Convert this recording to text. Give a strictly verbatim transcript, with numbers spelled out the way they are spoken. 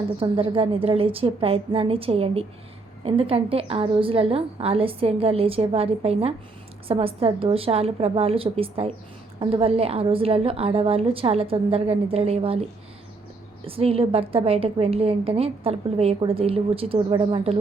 అంత తొందరగా నిద్రలేచే ప్రయత్నాన్ని చేయండి. ఎందుకంటే ఆ రోజులలో ఆలస్యంగా లేచేవారి పైన సమస్త దోషాలు ప్రభావాలు చూపిస్తాయి. అందువల్లే ఆ రోజులలో ఆడవాళ్ళు చాలా తొందరగా నిద్ర లేవాలి. స్త్రీలు భర్త బయటకు వెళ్ళి వెంటనే తలుపులు వేయకూడదు. ఇల్లు ఊడ్చి తుడవడం, వంటలు.